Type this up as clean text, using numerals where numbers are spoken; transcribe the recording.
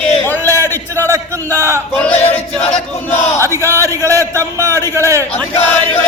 കൊള്ളയടിച്ച് നടക്കുന്ന, കൊള്ളയടിച്ച് നടക്കുന്ന അധികാരികളെ, തമ്മാടികളെ. അധികാരികളെ.